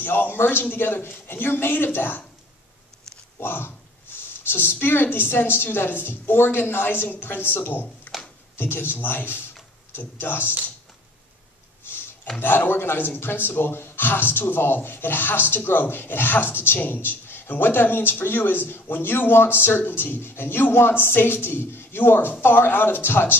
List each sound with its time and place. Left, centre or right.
0.0 s speech: left
3.3 s speech: left
11.8 s a sound: left
12.4 s speech: left